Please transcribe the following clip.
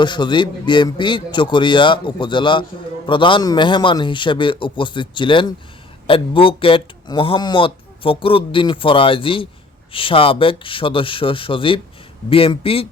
সচিব বিএনপি চকরিয়া উপজেলা। প্রধান মেহমান হিসেবে উপস্থিত ছিলেন অ্যাডভোকেট মোহাম্মদ ফখরুদ্দিন ফরাজি, সাবেক সদস্য সচিব বিএনপি।